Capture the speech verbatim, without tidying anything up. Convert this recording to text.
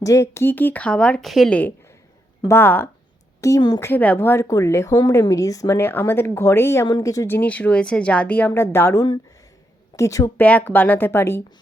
যে কী কী খাবার খেলে বা কী মুখে ব্যবহার করলে হোম রেমিডিস, মানে আমাদের ঘরেই এমন কিছু জিনিস রয়েছে যা দিয়ে আমরা দারুণ কিছু প্যাক বানাতে পারি।